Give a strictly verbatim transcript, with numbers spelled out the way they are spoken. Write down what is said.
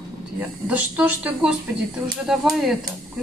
Я... Да что ж ты, господи, ты уже давай это.